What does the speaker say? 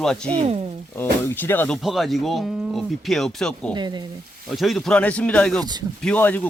들어왔지. 여기 지대가 높아가지고 비 피해 없었고. 네네네. 저희도 불안했습니다. 이거 비 와가지고.